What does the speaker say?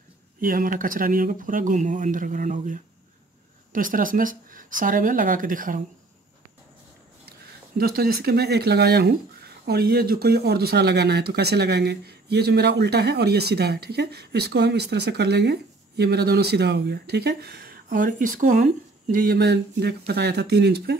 ये हमारा कचरा नहीं होगा, पूरा गुम हो, अंडरग्राउंड हो गया। तो इस तरह से मैं सारे में लगा के दिखा रहा हूँ। दोस्तों जैसे कि मैं एक लगाया हूँ और ये जो कोई और दूसरा लगाना है तो कैसे लगाएंगे। ये जो मेरा उल्टा है और ये सीधा है, ठीक है। इसको हम इस तरह से कर लेंगे, ये मेरा दोनों सीधा हो गया, ठीक है। और इसको हम जो ये मैं देख बताया था 3 इंच पे।